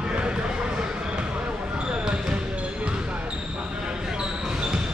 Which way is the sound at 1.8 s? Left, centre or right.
Right.